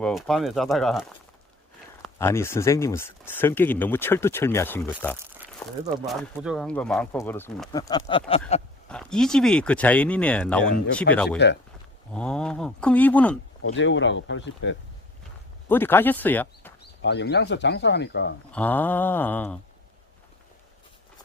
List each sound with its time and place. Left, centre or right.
0.0 s speech: centre
8.3 s a sound: centre
8.9 s speech: centre
13.6 s speech: left
15.7 s speech: centre
16.8 s speech: left
18.5 s speech: centre